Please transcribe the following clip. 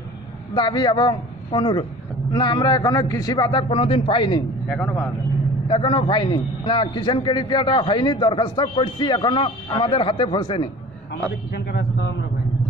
দাবি এবং অনুরোধ। না, আমরা এখনও কৃষি ভাতা কোনোদিন পাইনি, এখনো পাওয়া যায়। এখনও পাইনি। না, কিষাণ ক্রেডিট কার্ডটা হয়নি, দরখাস্ত করছি, এখনও আমাদের হাতে পৌঁছেনি। আমাদের কিষাণ কার্ড আছে, তাও আমরা পাইনি।